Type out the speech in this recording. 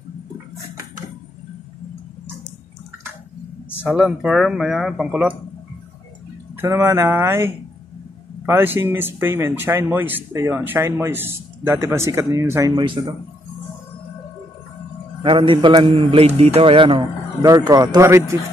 Salon Firm, ayan, pangkulot. Ito naman ay Polishing Mist Payment, Shine Moist. Ayun, Shine Moist. Dati pa sikat na yung Shine Moist na to. Meron din pala blade dito, ayan o. Dorco, 250.